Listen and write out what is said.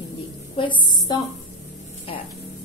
Quindi questo è.